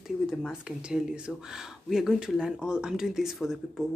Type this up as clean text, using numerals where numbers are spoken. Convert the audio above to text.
Stay with the mask and tell you. So we are going to learn all. I'm doing this for the people.